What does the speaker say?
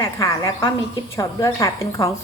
ค่ะ แล้วก็มี gift shop ด้วยค่ะ เป็นของ